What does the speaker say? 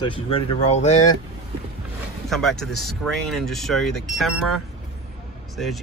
So she's ready to roll there. Come back to the screen and just show you the camera. So there's your